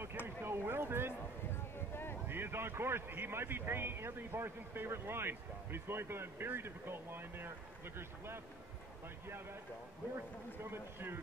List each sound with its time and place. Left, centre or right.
0.4 s a man's voice: right
2.2 s a man's voice: right
10.1 s a man's voice: right